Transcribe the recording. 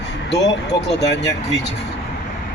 До покладання квітів.